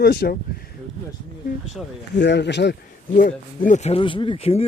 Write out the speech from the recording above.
Ya. Gördün mü şimdi kış arıyor. Ya kışa, bunlar terörist mi diyor? Kim diyor?